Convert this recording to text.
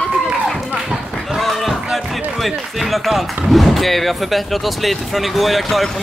Där har vi den, sån här triple whip, så himla skönt. Okej, vi har förbättrat oss lite från igår. Jag klarade på.